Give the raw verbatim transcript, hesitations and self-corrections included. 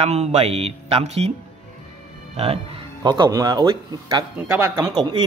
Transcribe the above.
năm bảy tám chín. Đấy. Có cổng ô ích, các các bác cắm cổng in.